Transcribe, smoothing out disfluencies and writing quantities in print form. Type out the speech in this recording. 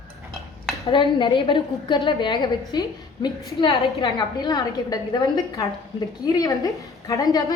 அதாவது நிறைய பேர் குக்கரில் வேக வச்சு மிக்சியில் அரைக்கிறாங்க. அப்படிலாம் அரைக்கக்கூடாது. இதை வந்து இந்த கீரையை வந்து கடைஞ்சாதான்.